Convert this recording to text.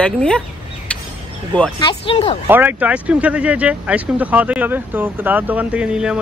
Bag নিয়ে Goa. Ice cream খাবো। Alright, তো আইসক্রিম খেতে চেয়েছে, আইসক্রিম তো খাওয়াতেই হবে। তো দাদার দোকান থেকে নিলাম।